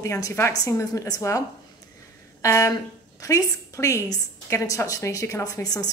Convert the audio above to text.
The anti-vaccine movement as well. Please, please get in touch with me if you can offer me some.